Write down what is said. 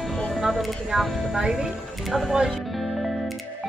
Or the mother looking after the baby. Otherwise,